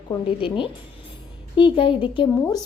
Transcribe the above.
ಇಟ್ಕೊಂಡಿದ್ದೀನಿ. ಈಗ ಇದಕ್ಕೆ 3.